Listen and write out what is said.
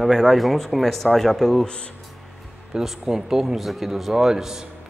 Na verdade, vamos começar já pelos contornos aqui dos olhos.